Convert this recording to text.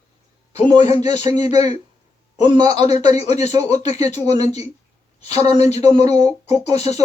부모 형제 생이별 엄마 아들 딸이 어디서 어떻게 죽었는지 살았는지도 모르고 곳곳에서.